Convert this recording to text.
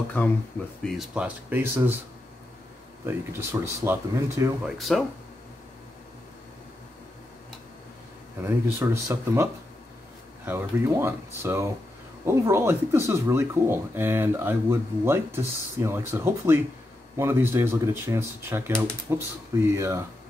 Come with these plastic bases that you can just sort of slot them into, like so. And then you can sort of set them up however you want. So overall, I think this is really cool, and I would like to, like I said, hopefully one of these days I'll get a chance to check out, whoops, the